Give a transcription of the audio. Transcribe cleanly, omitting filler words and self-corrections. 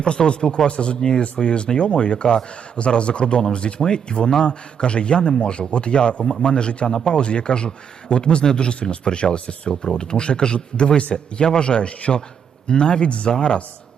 Просто от спілкувався з однією своєю знайомою, яка зараз за кордоном з дітьми, і вона каже: "Я не можу, от у мене життя на паузі". Я кажу, от ми з нею дуже сильно сперечалися з цього приводу, тому що я кажу: "Дивися, я вважаю, що навіть зараз.